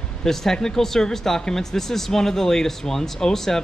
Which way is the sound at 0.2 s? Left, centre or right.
Centre.